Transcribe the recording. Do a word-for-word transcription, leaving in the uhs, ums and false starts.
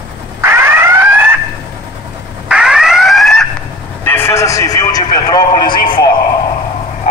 Defesa Civil de Petrópolis informa.